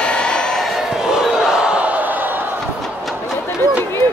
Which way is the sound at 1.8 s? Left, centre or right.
Right.